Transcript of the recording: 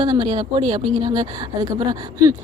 மரியாதை போடி அப்படிங்கிறாங்க. அதுக்கப்புறம்.